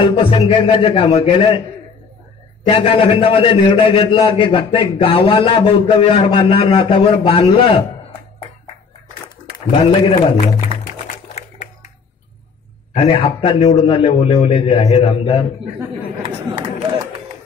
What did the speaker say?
अल्पसंख्याकांचे कामं केले. त्या कालखंडामध्ये निर्णय घेतला की प्रत्येक गावाला बौद्ध विहार बांधणार, नाथावर बांधलं. बांधलं की नाही बांधलं? आणि आत्ता निवडून आले ओले ओले जे आहेत आमदार.